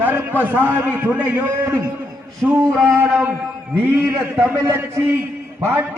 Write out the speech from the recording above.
கருப்பசாமி துணையோடு சூராணம் வீர தமிழச்சி பாண்டி.